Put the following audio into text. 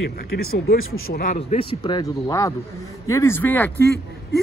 Aqueles são dois funcionários desse prédio do lado e eles vêm aqui.